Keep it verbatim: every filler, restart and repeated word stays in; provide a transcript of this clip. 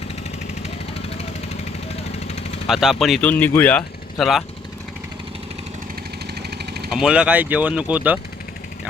आता आपण इथून निघूया. चला. अमोलला काय जेवण नको होतं.